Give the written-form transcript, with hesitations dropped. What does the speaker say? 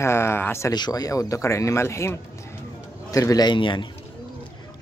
عسلي شوية والذكر عينيه ملحي، تربي العين يعني.